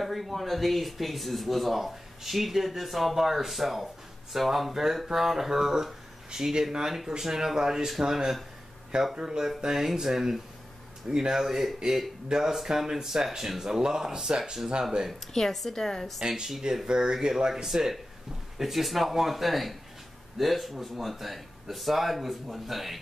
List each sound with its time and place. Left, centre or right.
0.0 s speech: centre
15.3 s a woman's voice: centre
16.2 s speech: centre
16.8 s speech: centre